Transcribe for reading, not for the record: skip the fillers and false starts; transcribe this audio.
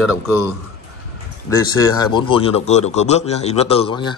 Động cơ DC 24V như động cơ bước nhá, inverter các bác nhá.